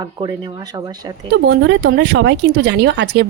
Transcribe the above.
করে নেওয়া সবার সাথে। তো বন্ধুরা, তোমরা সবাই কিন্তু জানিও আজকের।